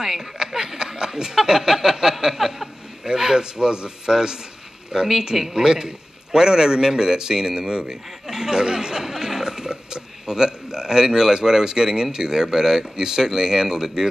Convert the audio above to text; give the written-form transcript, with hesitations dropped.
And that was the first meeting. Why don't I remember that scene in the movie? Well, I didn't realize what I was getting into there, but you certainly handled it beautifully.